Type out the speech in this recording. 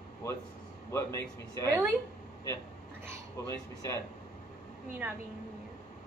What makes me sad? Really? Yeah. Okay. What makes me sad? Me not being here.